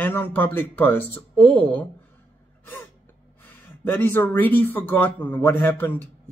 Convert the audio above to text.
and on public posts, or that he's already forgotten what happened